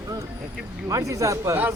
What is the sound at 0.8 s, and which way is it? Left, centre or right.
Speech, right.